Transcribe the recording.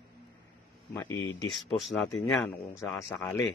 Mai-dispose natin yan kung sakasakali.